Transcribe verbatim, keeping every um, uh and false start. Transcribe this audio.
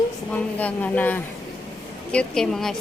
Mangga nga na cute kay mga.